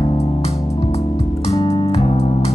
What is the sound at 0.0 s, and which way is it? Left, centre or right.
Music, left.